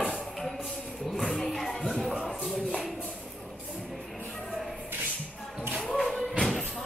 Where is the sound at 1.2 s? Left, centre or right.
Centre.